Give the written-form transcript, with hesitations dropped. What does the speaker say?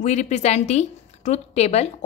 We represent the truth table.